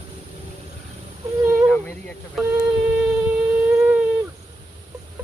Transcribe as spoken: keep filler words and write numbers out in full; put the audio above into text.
গ্রামেরই একটা।